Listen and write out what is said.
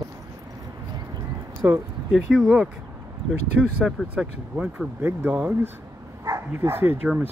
So if you look, there's two separate sections. One for big dogs. You can see a German.